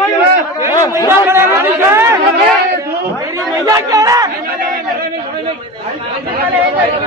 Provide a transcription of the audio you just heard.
तेरी मैया क्या है?